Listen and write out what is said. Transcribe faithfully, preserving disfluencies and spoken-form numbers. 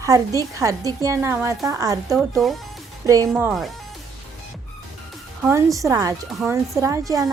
हार्दिक. हार्दिक या नावाचा अर्थ होतो प्रेमळ. हंसराज. हंसराज या.